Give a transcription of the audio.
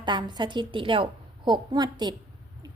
ตามสถิติแล้ว 6 งวดติด